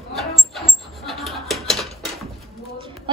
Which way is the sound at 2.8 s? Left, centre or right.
Centre.